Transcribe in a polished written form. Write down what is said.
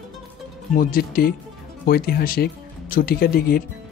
মসজিদটি ঐতিহাসিক চুটিকা দিঘির।